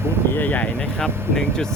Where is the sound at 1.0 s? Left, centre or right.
Centre.